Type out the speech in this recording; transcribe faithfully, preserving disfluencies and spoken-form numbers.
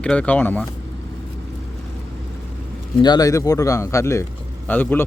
நிற்கிறது கவனமா. இங்கால இது போட்டிருக்காங்க கல், அதுக்குள்ளே.